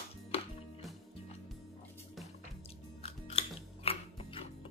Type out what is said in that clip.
(no speech)